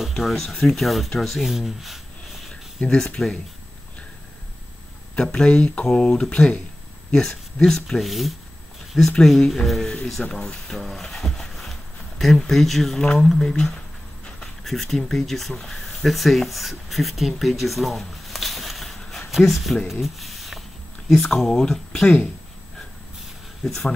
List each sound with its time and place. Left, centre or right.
0.2 s speech: centre
1.4 s speech: centre
2.8 s speech: left
5.1 s speech: centre
8.0 s speech: centre
10.3 s speech: centre
10.7 s a sound: centre
13.2 s speech: centre
19.9 s a sound: centre
21.1 s speech: centre
23.6 s speech: centre